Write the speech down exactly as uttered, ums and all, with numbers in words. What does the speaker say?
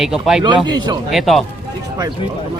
Seiko five, no? Ito. six five.